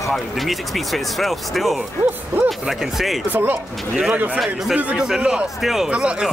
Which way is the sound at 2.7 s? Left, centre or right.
Centre.